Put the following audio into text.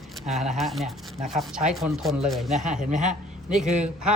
นะฮะเนี่ยนะครับใช้ทนทนเลยนะฮะเห็นไหมฮะนี่คือภาพ